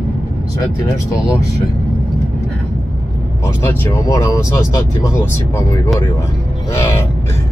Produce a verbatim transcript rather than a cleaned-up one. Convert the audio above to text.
Sve ti nešto loše. Ne. Pa šta ćemo, moramo sad stati malo sipamo i goriva.